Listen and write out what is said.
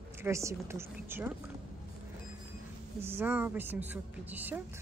Красивый тоже пиджак. За 850.